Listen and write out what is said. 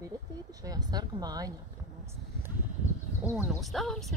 Biļetīti šajā sargu mājiņā pie mums. Un uzdevums ir